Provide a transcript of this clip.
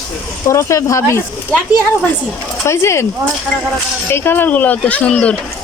ওরফে ভাবি। পাইছেন? এই কালারগুলো তো সুন্দর।